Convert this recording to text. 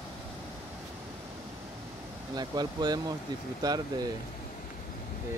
En la cual podemos disfrutar de